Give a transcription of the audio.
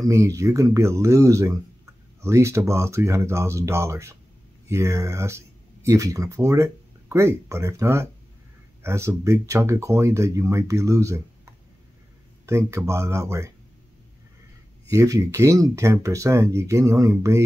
That means you're going to be losing at least about $300,000. Yes, if you can afford it, great. But if not, that's a big chunk of coin that you might be losing. Think about it that way. If you gain 10%, you're gaining only